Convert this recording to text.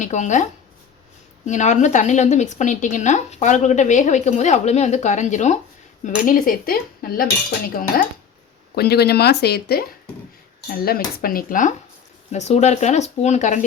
பண்ணிக்கோங்க. நீங்கள் நார்மலாக தண்ணியில் வந்து மிக்ஸ் பண்ணிட்டீங்கன்னா பால் கொழுக்கட்டை வேக வைக்கும் போதே அவ்வளோமே வந்து கரைஞ்சிரும். வெந்நீர் சேர்த்து நல்லா மிக்ஸ் பண்ணிக்கோங்க. கொஞ்சம் கொஞ்சமாக சேர்த்து நல்லா மிக்ஸ் பண்ணிக்கலாம். இந்த சூடாக இருக்கிறனால ஸ்பூன் கரண்டி.